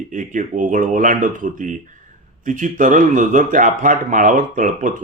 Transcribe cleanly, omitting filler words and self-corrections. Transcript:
एक एक ओघळ ओलांडत होती. तिची तरल नजर त्या अफाट माळावर तळपत.